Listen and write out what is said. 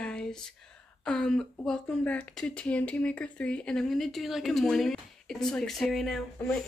Guys, welcome back to TNT Maker 3, and I'm gonna do like a morning. It's like right now. I'm like